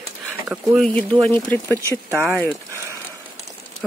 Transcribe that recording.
Какую еду они предпочитают.